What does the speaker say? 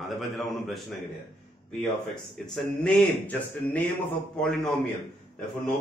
அதை பத்திலாம் ஒன்றும் பிரச்சனை கிடையாது. P of x, it's a name, just a name of a polynomial. Therefore, no.